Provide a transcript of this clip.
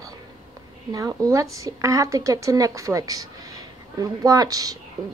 Now, let's see. I have to get to Netflix and watch.